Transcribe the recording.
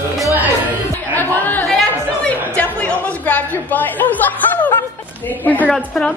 You know what? I accidentally definitely almost grabbed your butt and I was like, oh. We forgot to put out